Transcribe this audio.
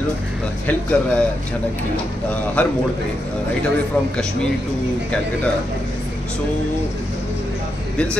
Help कर रहा है झनक की हर मोड़ पे, right away from Kashmir to Calcutta. So दिल से।